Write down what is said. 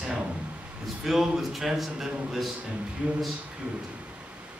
Sound is filled with transcendental bliss and peerless purity.